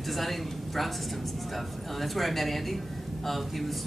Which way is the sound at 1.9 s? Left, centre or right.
Centre.